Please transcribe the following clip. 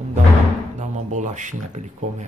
Vamos dar uma bolachinha pra ele comer.